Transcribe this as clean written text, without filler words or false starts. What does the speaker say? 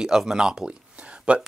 Of Monopoly. But